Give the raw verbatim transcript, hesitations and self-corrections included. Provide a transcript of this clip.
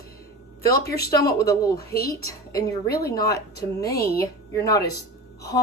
Fill up your stomach with a little heat, and you're really not, to me, you're not as